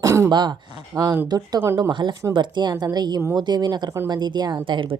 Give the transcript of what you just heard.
ಬಾ, ದುಡ್ಡು ತೊಗೊಂಡು ಮಹಾಲಕ್ಷ್ಮಿ ಬರ್ತೀಯಾ ಅಂತಂದರೆ ಈ ಮೂದೇವಿನ ಕರ್ಕೊಂಡು ಬಂದಿದ್ಯಾ ಅಂತ ಹೇಳಿಬಿಟ್ಟು.